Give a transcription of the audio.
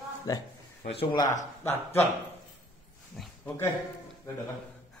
Đây. Nói chung là đạt chuẩn. Ok, đây được rồi.